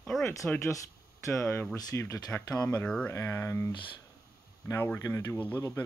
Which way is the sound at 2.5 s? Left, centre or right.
Left.